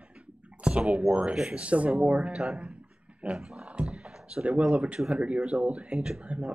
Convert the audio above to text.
Civil War-ish. The Civil War time. Yeah. Wow. So they're well over 200 years old, ancient.